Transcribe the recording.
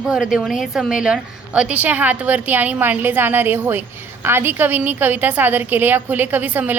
भर देऊन हे संमेलन अतिशय हातवरती आणि मांडले जाणारे होय. आदी कवींनी कविता सादर केले. या खुले कवी संमेलन.